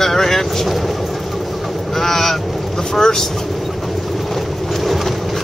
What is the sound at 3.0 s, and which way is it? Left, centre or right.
Speech, left.